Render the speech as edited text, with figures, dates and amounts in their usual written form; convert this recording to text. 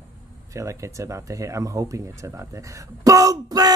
I feel like it's about to hit. I'm hoping it's about to. Boom!